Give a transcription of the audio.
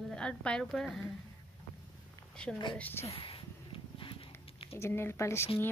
আর পায়ের উপরে, হ্যাঁ সুন্দর এসছে। এই যে নেল পালিশ নিয়ে।